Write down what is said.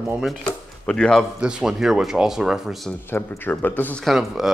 Moment. But you have this one here, which also references temperature. But this is kind of